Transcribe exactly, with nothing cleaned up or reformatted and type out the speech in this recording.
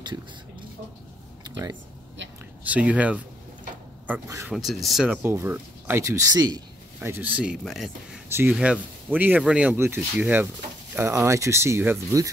Bluetooth, right? Yeah. So you have, uh, once it is set up over I two C, I two C. So you have, what do you have running on Bluetooth? You have, uh, on I two C, you have the Bluetooth.